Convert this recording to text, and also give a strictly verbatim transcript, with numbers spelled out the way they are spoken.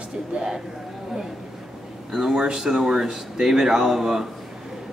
Did that. And the worst of the worst, David Alaba.